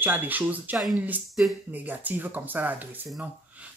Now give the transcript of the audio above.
Tu as des choses, tu as une liste négative comme ça à adresser. Non.